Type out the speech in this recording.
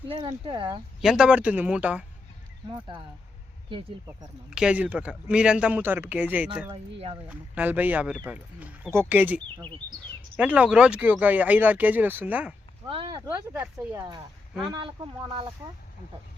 లేదంటే. ఎంత పడుతుంది మూట? మూట కేజీల ప్రకారం అమ్మ. కేజీల ప్రకారం. మీరు ఎంత అమ్ముతారు కేజీ అయితే? 40, 50 అమ్మ. 40-50 రూపాయలు ఒక్కొక్క కేజీ. ఒక్కొక్క. ఎట్లా ఒక రోజుకి ఒక 5-6 కేజీలు వస్తుందా? రోజు ఖర్చయ్యా, నానాలకు మోనాలకు ఉంటుంది.